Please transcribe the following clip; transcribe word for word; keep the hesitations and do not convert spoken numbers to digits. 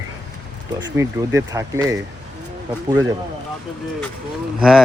দশ মিনিট রোদে থাকলে সব পুড়ে যাবে। হ্যাঁ।